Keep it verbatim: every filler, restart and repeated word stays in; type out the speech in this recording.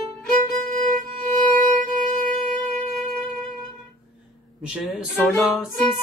می‌شه سل لا سی.